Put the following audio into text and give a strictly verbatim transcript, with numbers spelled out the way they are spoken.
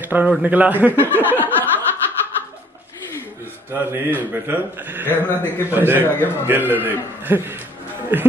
Extra note निकला। Extra नहीं है बेटा, कैमरा देख के पैसा आ गया। गेल देख।